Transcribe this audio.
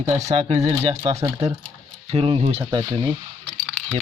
काय साखळी जर जास्त असेल तर फिरून घेऊ शकता तुम्ही. हे.